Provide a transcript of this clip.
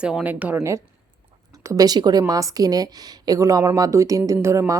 অনেক ধরনের। তো বেশি করে মাছ কিনে এগুলো আমার মা 2-3 দিন ধরে মাছ।